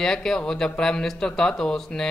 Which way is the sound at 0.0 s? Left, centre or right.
Centre.